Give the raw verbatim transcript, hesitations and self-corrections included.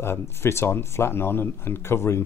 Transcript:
um, fit on, flatten on, and, and covering.